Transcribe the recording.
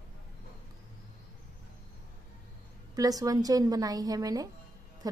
+1 chain बनाई है मैंने।